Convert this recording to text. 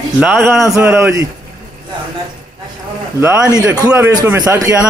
لا گانا سنا رہا جی۔ لا نہیں تے کھوہ ویس کو میں سٹ کے آنا۔